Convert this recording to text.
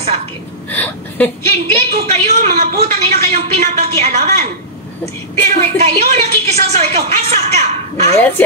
Sa akin. Hindi ko kayo mga putang ina kayong pinapakialaman. Pero kayo nakikisawsaw, ikaw hasa ka. Ha? Yes, si